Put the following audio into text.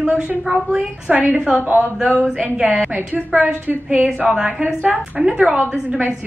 lotion probably. So I need to fill up all of those and get my toothbrush, toothpaste, all that kind of stuff. I'm gonna throw all of this into my